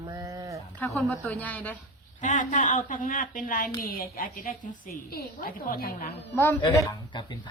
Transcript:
มาก ถ้าคนบ่ตัวใหญ่เด้ ถ้าเอาทางหน้าเป็นลายหมีอาจจะได้ถึงสี่อาจจะเพาะทางหลัง บ่ หลังก็เป็น